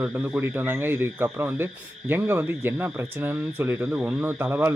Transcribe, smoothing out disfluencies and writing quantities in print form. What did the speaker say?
வந்து கூட்டிகிட்டு வந்தாங்க. இதுக்கப்புறம் வந்து எங்கே வந்து என்ன பிரச்சனைன்னு சொல்லிட்டு வந்து ஒன்றும் தளவா.